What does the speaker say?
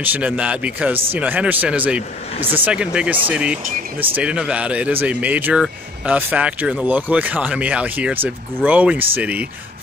In that because, you know, Henderson is the second biggest city in the state of Nevada. It is a major factor in the local economy out here. It's a growing city.